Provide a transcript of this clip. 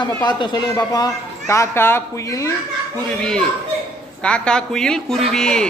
நம்ம பார்த்தோம், சொல்லுங்க பாப்போம். காக்கா, குயில், குருவி. காக்கா, குயில், குருவி.